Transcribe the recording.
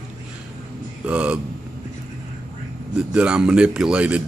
that I manipulated.